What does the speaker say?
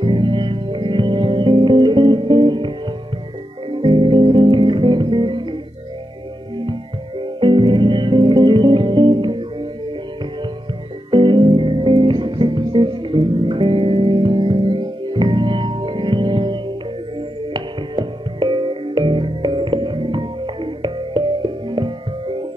(no speech)